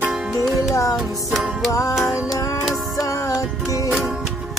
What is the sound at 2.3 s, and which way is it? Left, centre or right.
Music, left.